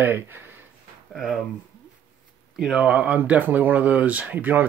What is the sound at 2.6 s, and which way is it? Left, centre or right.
Speech, centre.